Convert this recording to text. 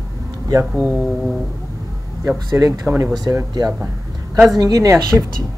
Ya kuselect kama nilivyo select hapa. Kazi nyingine ya shift.